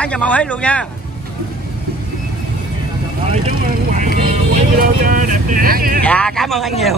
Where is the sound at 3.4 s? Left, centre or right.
Right.